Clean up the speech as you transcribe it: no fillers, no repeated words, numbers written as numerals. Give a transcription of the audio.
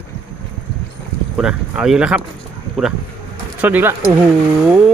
คุณนะเอาอีกแล้วครับคุณนะ สดอีกแล้วโอ้โห